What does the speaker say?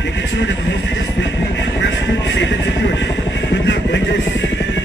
Making sure that the hostages will be rescued safe and secure. Good luck, Rangers.